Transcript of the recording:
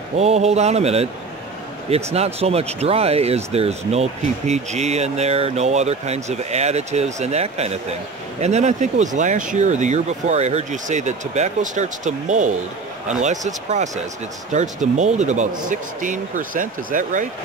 Oh, hold on a minute. It's not so much dry as there's no PPG in there, no other kinds of additives and that kind of thing. And then I think it was last year or the year before I heard you say that tobacco starts to mold, unless it's processed, it starts to mold at about 16%. Is that right?